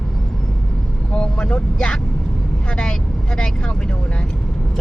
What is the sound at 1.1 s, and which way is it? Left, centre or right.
Speech, left.